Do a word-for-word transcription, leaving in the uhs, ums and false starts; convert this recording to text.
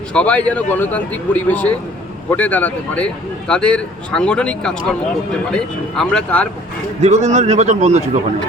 সবাই যেন গণতান্ত্রিক পরিবেশে ভোটে দাঁড়াতে পারে, তাদের সাংগঠনিক কাজকর্ম করতে পারে, আমরা তার পক্ষে। দীর্ঘদিন ধরে নির্বাচন বন্ধ ছিল ওখানে।